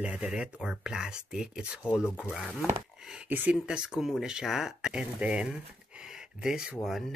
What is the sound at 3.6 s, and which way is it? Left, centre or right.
Speech, centre.